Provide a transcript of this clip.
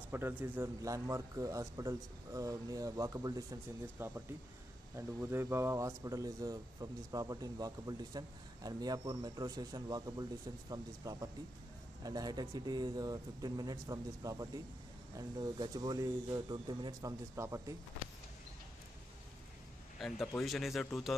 Hospitals is a landmark hospitals near walkable distance in this property, and Uday Baba Hospital is from this property in walkable distance, and Miyapur metro station walkable distance from this property, and Hitech City is 15 minutes from this property, and Gachibowli is 20 minutes from this property, and the position is 2000.